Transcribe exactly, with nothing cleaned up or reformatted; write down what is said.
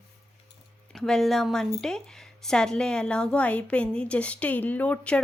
వెళ్దామంటే సర్లే ఎలాగో అయిపోయింది, జస్ట్ ఇల్లు ఊడ్చడం.